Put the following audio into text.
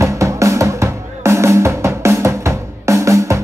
(no speech)